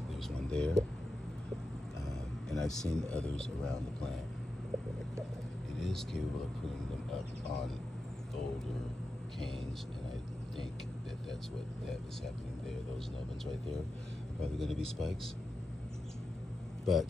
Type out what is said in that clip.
There's one there, and I've seen others around the plant. It is capable of putting them up on older canes, and I think that that's what that is happening there. Those nubbins right there are probably going to be spikes. But